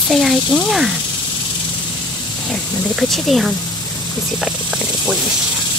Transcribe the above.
Say I am. Here, let me put you down. Let me see if I can find his leash.